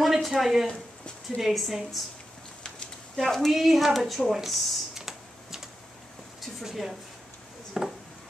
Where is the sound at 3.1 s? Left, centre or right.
Centre.